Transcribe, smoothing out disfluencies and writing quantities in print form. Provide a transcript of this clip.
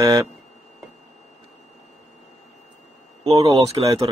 Local Oscillator.